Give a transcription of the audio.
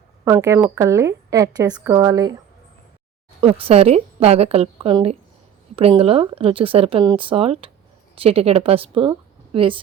వంకాయ ముక్కల్ని యాడ్ చేసుకోవాలి. ఒకసారి బాగా కలుపుకోండి. ఇప్పుడు ఇందులో రుచికి సరిపడిన సాల్ట్, చిటికెడు పసుపు వేసి.